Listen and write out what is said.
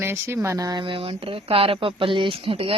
అనేసి మన ఏమంటారు కారపప్పలు చేసినట్టుగా.